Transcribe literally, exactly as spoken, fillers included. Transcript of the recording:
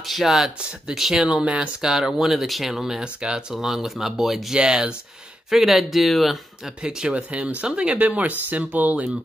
Shot the channel mascot, or one of the channel mascots, along with my boy Jazz. Figured I'd do a, a picture with him, something a bit more simple and